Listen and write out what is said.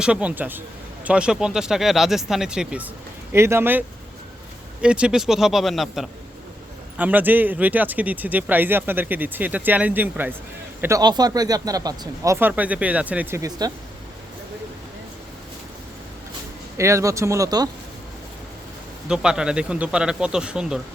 650, 650 টাকায় Rajasthani three piece. এই দামে এই থ্রি পিস কোথাও পাবেন না আপনারা। আমরা যে রেটে আজকে দিচ্ছি, যে প্রাইসে আপনাদেরকে দিচ্ছি, এটা চ্যালেঞ্জিং প্রাইস, এটা অফার প্রাইসে আপনারা পাচ্ছেন, অফার প্রাইসে পেয়ে যাচ্ছেন এই থ্রি পিসটা। এই আসবে হচ্ছে মূলত দোপাট্টাটা। দেখুন দোপাট্টাটা কত সুন্দর।